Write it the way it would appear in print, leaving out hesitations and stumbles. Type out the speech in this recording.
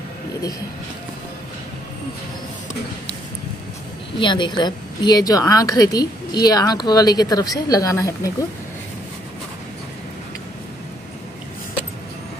ये देखिए यहाँ देख रहे हैं, ये जो आंख रहती, ये आंख वाले की तरफ से लगाना है अपने को।